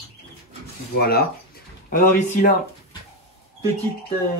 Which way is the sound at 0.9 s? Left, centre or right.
Left.